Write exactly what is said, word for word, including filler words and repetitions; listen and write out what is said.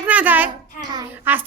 ના થાય? આ.